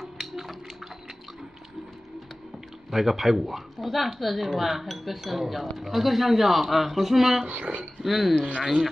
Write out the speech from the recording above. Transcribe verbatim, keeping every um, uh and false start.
来个排骨。不但搁这块，还搁香蕉，还搁香蕉啊？好吃吗？嗯，哎呀。